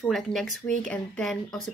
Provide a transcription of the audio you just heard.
For like next week, and then also.